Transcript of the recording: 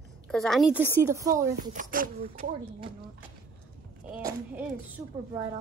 Because I need to see the phone if it's still recording or not. And it is super bright.